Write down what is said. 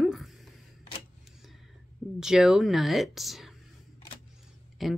Joe Nutt, and